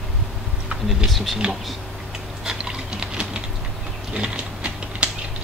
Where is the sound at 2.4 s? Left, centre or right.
Centre.